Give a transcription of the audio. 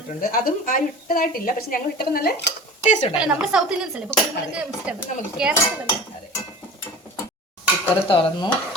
അതും ആരും ഇട്ടതായിട്ടില്ല, പക്ഷെ ഞങ്ങൾ ഇട്ടപ്പോൾ നല്ല ടേസ്റ്റ് ഉണ്ടായിരുന്നു. നമ്മൾ സൗത്ത് ഇന്ത്യൻസ് അല്ലേ, ഇപ്പൊ കുരുമുളക് ഇഷ്ടമാണ് കേരളത്തിലല്ലേ. അതെ. കുക്കർ തുറന്നു.